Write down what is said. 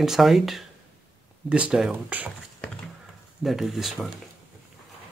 Side this diode, that is this one.